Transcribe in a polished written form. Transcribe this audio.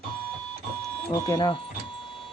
ಓಕೆನಾ?